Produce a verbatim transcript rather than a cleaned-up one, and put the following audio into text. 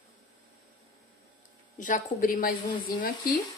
Já cobri mais umzinho aqui.